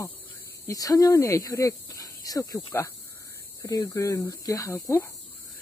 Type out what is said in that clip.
이 천연의 혈액 희석 효과, 혈액을 묽게 하고.